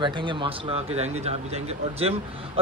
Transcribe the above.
बैठेंगे, मास्क लगा के जाएंगे जहाँ भी जाएंगे। और जिम।